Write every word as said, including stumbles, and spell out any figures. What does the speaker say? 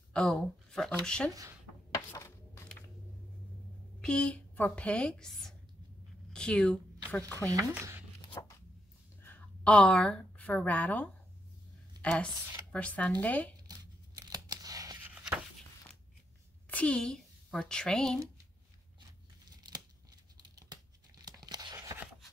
O for ocean, P for pigs, Q for queen, R for rattle, S for Sunday, T for train.